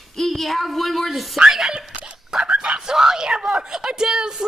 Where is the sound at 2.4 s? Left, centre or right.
Right.